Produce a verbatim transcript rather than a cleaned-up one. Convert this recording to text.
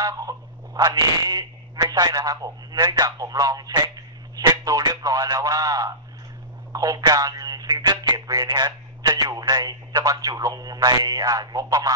อันนี้ไม่ใช่นะครับผม เนื่องจากผมลองเช็คเช็คดูเรียบร้อยแล้วว่า โครงการ Single Gateway เนี่ยฮะจะอยู่ในจะบรรจุลงในอ่างบประมาณ